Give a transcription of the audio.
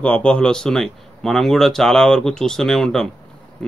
అపోహలు వస్తున్నాయి. మనం కూడా చాలా వరకు చూస్తూనే ఉంటాం.